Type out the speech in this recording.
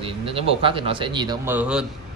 Những cái màu khác thì nó sẽ nhìn nó mờ hơn.